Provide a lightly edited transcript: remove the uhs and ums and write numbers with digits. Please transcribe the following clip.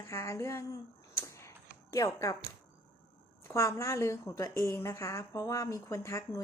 นะคะ เรื่อง เกี่ยวกับ ความร่าเริงของตัวเองนะคะ เพราะว่ามีคนทักนุ้ย